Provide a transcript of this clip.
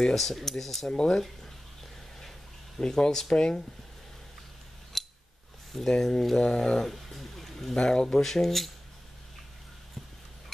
Disassemble it. Recoil spring, then the barrel bushing.